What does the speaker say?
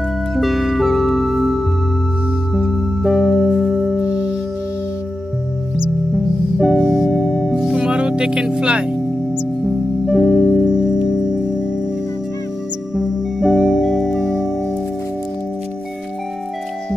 Tomorrow they can fly.